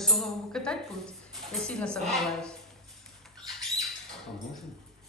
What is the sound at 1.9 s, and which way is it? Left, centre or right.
Speech, centre.